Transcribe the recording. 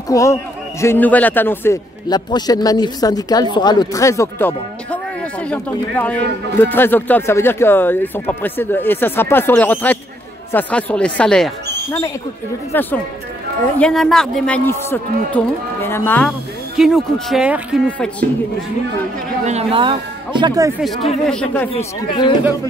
Courant, j'ai une nouvelle à t'annoncer. La prochaine manif syndicale sera le 13 octobre. Ah ouais, je sais, j'ai entendu parler. Le 13 octobre, ça veut dire qu'ils ne sont pas pressés de... Et ça ne sera pas sur les retraites, ça sera sur les salaires. Non mais écoute, de toute façon, il y en a marre des manifs saute-mouton, il y en a marre, qui nous coûtent cher, qui nous fatiguent, nous usent, il y en a marre. Chacun fait ce qu'il veut, chacun fait ce qu'il peut.